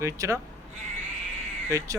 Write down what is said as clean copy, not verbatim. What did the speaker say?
കഴിച്ചടാ, കഴിച്ചോ.